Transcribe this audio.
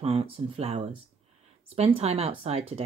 Plants and flowers. Spend time outside today.